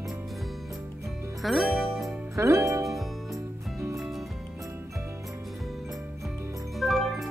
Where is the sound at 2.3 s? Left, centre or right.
Right.